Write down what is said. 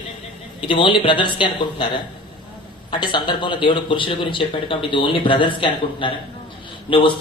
ఇది ఓన్లీ బ్రదర్స్కే అనుకుంటున్నారా? అంటే సందర్భంలో దేవుడు పురుషుల గురించి చెప్పాడు కాబట్టి ఇది ఓన్లీ బ్రదర్స్కే అనుకుంటున్నారా? నువ్వు.